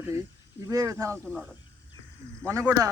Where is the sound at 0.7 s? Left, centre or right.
Centre.